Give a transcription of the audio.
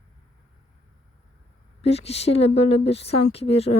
Bir kişiyle böyle bir sanki bir.